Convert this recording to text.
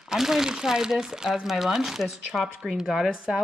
I'm going to try this as my lunch, this chopped green goddess salad.